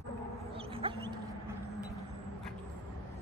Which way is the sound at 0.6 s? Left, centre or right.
Centre.